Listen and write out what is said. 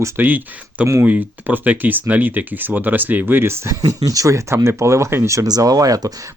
Стоїть, тому і просто якийсь наліт якихось водорослей виріс. Нічого я там не поливаю, нічого не заливаю, то.